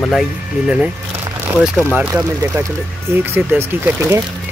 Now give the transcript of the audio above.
मलाई लीलन है। और इसका मार्का मैंने देखा, चलो 1 से 10 की कटिंग है।